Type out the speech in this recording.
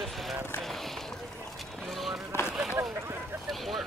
You wanna water that?